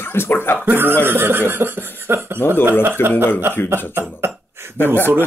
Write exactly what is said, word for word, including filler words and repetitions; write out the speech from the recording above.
俺楽天モバイルの社長やの。なんで俺楽天モバイルの急に社長なの？でもそれ。